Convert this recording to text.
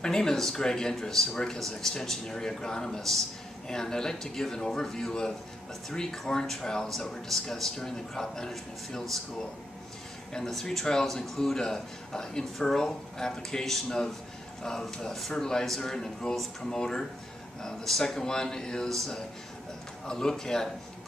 My name is Greg Endres. I work as an Extension Area Agronomist, and I'd like to give an overview of three corn trials that were discussed during the Crop Management Field School. And the three trials include a in-furrow application of fertilizer and a growth promoter. The second one is a look at